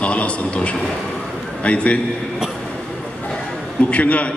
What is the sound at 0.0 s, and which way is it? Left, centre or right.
A man's voice, left.